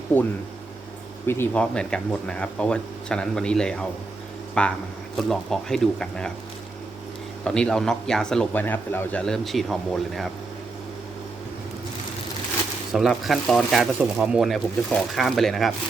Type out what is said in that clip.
ปุ่น วิธีเพาะเหมือนกันหมดนะครับ เพราะว่าฉะนั้นวันนี้เลยเอาปลามาทดลองเพาะให้ดูกันนะครับ ตอนนี้เราน็อกยาสลบไว้นะครับแต่เราจะเริ่มฉีดฮอร์โมนเลยนะครับ สำหรับขั้นตอนการผสมฮอร์โมนเนี่ยผมจะขอข้ามไปเลยนะครับ